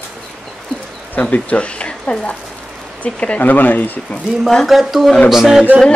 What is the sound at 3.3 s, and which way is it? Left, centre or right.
Speech, left.